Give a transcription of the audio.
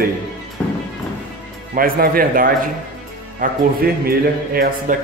Mas na verdade a cor vermelha é essa daqui.